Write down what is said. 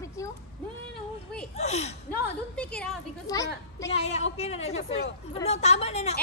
With you? No, wait. No, don't take it out because What? Yeah, okay na na siya pero no, tama na na.